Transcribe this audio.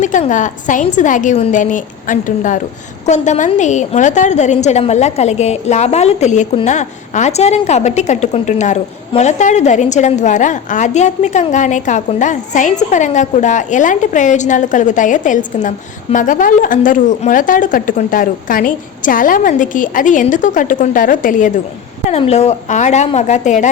ఆధ్యాత్మికంగా సైన్స్ దాగి ఉంది అని అంటుంటారు. కొంతమంది మొలతాడు ధరించడం వల్ల కలిగే లాభాలు తెలియకున్నా ఆచారం కాబట్టి కట్టుకుంటున్నారు. మొలతాడు ధరించడం ద్వారా ఆధ్యాత్మికంగానే కాకుండా సైన్స్ పరంగా కూడా ఎలాంటి ప్రయోజనాలు కలుగుతాయో తెలుసుకుందాం. మగవాళ్ళు అందరూ మొలతాడు కట్టుకుంటారు, కానీ చాలామందికి అది ఎందుకు కట్టుకుంటారో తెలియదు. ఆడ మగ తేడా.